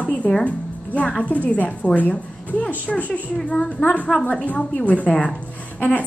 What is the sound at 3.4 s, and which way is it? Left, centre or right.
A woman's voice, centre.